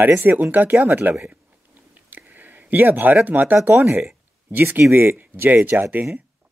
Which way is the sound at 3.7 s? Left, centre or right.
Right.